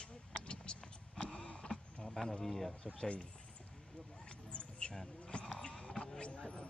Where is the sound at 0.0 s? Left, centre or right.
Left.